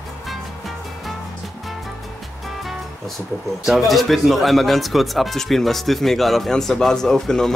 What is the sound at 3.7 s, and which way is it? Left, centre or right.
Speech, centre.